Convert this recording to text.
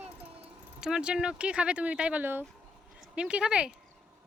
তোমার জন্য কি খাবে তুমি তাই বলো। নিমকি খাবে?